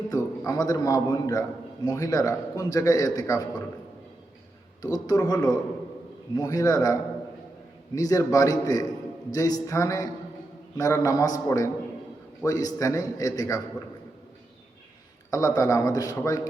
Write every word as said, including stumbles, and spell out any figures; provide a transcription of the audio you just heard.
কিন্তু আমাদের মা বোনরা, মহিলারা কোন জায়গায় এতেকাফ করবে? তো উত্তর হলো, মহিলারা নিজের বাড়িতে যে স্থানে ওনারা নামাজ পড়েন ওই স্থানেই এতেকাফ করবে। আল্লাহ তাআলা আমাদের সবাইকে।